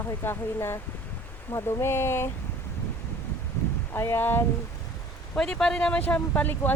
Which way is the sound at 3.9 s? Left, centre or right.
Left.